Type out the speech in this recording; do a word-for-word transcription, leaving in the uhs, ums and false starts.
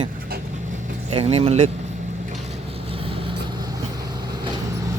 แอ่งนี้มันลึก